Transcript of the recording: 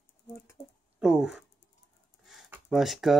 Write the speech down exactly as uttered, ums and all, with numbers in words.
Tuh. Başka.